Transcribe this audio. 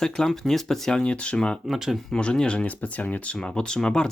T-clamp niespecjalnie trzyma, znaczy może nie, że niespecjalnie trzyma, bo trzyma bardzo.